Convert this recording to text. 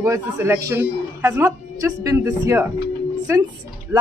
Towards this election has not just been this year. Since